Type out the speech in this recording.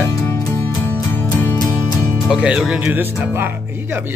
Okay, we're gonna do this. You got me.